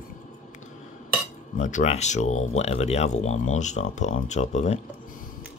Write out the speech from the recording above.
Madras or whatever the other one was that I put on top of it.